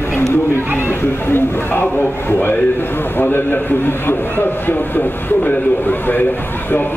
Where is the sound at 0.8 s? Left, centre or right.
Left.